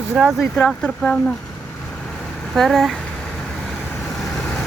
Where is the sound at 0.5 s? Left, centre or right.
Centre.